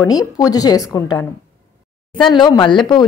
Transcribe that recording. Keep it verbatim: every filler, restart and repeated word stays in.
పూజ చేసుకుంటాను. సీజన్లో మల్లెపువ్వులు.